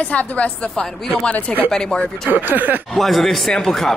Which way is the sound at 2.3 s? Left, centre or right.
Right.